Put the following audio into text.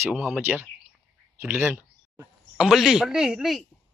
Si Umama JR. Sudlanan. Ang baldi. Baldi, li.